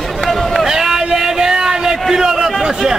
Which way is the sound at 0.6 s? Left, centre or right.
Centre.